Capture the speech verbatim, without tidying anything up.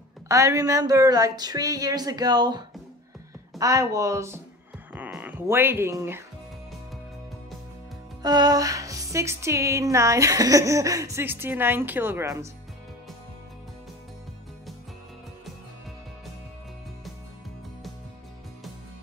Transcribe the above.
I remember like three years ago, I was weighing uh, sixty-nine, sixty-nine kilograms.